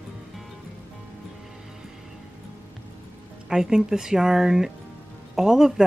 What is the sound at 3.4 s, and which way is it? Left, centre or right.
Speech, centre.